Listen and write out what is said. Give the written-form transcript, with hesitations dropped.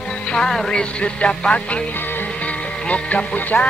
Hari sudah pagi, muka pucat.